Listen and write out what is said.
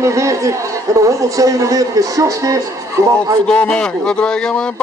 En de 147 is Sjors Geerts. Godverdomme, dat wij helemaal een.